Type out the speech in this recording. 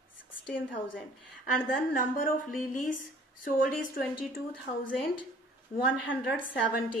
16,000, and then number of lilies sold is 22,170.